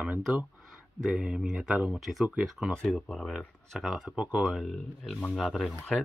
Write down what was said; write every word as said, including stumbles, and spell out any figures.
De Minetaro Mochizuki, es conocido por haber sacado hace poco el, el manga Dragon Head.